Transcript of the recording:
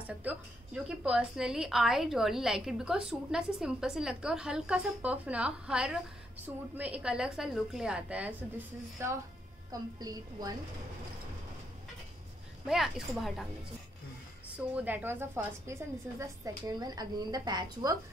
सकते हो, जो कि personally I really like it because suit ना से सिंपल से लगता है और हल्का सा पफ ना हर सूट में एक अलग सा लुक ले आता है। So this is the complete one. भैया इसको बाहर टांग दीजिए। So that was the first piece and this is the second one, again the patch work.